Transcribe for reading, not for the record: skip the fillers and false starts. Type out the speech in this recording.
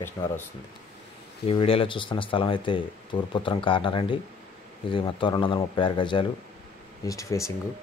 వారు వస్తుంది. ఈ వీడియోలో చూస్తున్న స్థలం అయితే తూర్పుత్తరం కార్నర్ అండి. ఇది మొత్తం 236 గజాలు, ఈస్ట్ ఫేసింగ్.